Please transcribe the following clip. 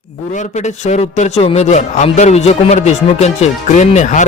गुरुवारपेठेत शहर उत्तरचे उमेदवार आमदार विजयकुमार देशमुख यांचे क्रेनने हार.